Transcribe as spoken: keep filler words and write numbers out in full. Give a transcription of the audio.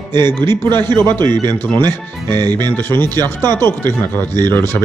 えー、グリプラ広場というイベントのね、えー、イベント初日アフタートークというふうな形でいろいろ喋